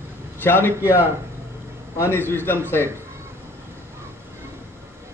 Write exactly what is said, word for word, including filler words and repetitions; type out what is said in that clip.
Chanakya on his wisdom said.